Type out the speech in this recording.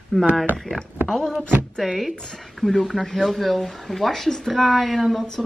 Maar ja, alles op zijn tijd. Ik moet ook nog heel veel wasjes draaien en dat soort.